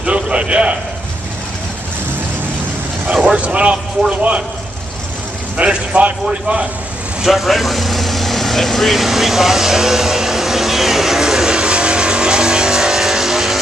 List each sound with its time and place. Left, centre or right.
0.0 s a man's voice: right
3.3 s a man's voice: right
5.6 s a man's voice: right
7.2 s vehicle: centre